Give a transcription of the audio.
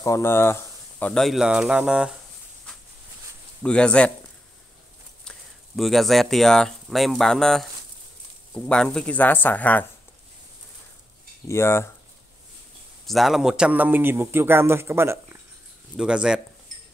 Còn ở đây là lan đùi gà dẹt. Đùi gà dẹt thì nay em bán cũng bán với cái giá xả hàng. Thì giá là 150.000 một kg thôi các bạn ạ. Đùi gà dẹt.